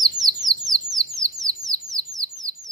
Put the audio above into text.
(no speech)